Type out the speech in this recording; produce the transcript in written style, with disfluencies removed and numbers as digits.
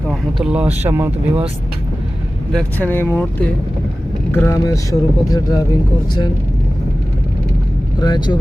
রহমতুল্লাহ। সম্মানিত ভিউয়ার্স, দেখছেন এই মুহূর্তে গ্রামের সরু পথে ড্রাইভিং করছেন রায়চু।